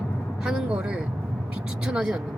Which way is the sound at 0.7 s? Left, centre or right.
Centre.